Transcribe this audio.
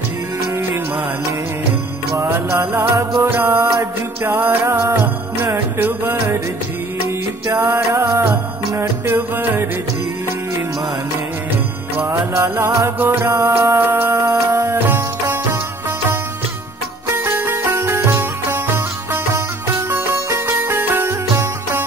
जी माने वाला लागो राज प्यारा नटवर जी प्यारा नटवर जी माने वाला लागो राज।